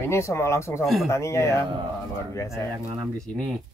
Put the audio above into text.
Ini sama langsung sama petaninya ya. Wah, luar biasa. Saya yang nanam di sini.